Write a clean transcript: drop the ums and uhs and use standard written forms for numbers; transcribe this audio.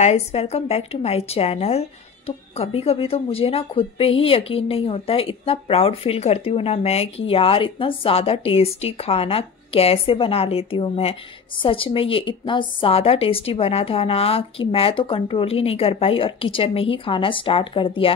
Guys, welcome back to my channel. तो कभी कभी तो मुझे ना खुद पे ही यकीन नहीं होता है, इतना प्राउड फील करती हूँ ना मैं कि यार इतना ज़्यादा टेस्टी खाना कैसे बना लेती हूँ मैं। सच में ये इतना ज़्यादा टेस्टी बना था ना कि मैं तो कंट्रोल ही नहीं कर पाई और किचन में ही खाना स्टार्ट कर दिया।